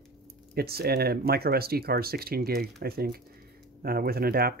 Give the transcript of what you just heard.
It's a micro SD card, 16 gig, I think, with an adapter.